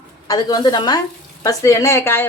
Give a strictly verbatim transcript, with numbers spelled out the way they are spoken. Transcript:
அதுக்கு வந்து நம்ம ஃபஸ்ட்டு எண்ணெயை காய.